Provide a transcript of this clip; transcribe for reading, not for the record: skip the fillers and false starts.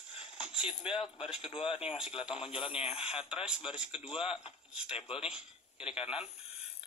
Seat belt baris kedua nih masih kelihatan tonjolannya. Headrest baris kedua stable nih, kiri kanan.